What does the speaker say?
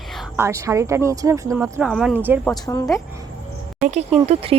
আর শাড়িটা নিয়েছিলাম শুধুমাত্র আমার নিজের পছন্দে। অনেকে কিন্তু থ্রি